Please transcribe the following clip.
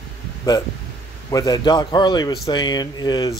But what that Doc Harley was saying is